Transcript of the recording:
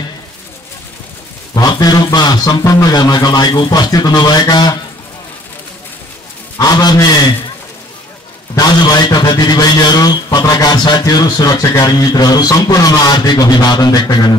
भव्य रूपमा सम्पन्न गर्नका लागि उपस्थित हुनुभएका आदरणीय दाजुभाइ तथा दिदीबहिनीहरू, पत्रकार साथीहरू, सुरक्षाकर्मी मित्रहरू, सम्पूर्णमा हार्दिक अभिवादन व्यक्त गर्न।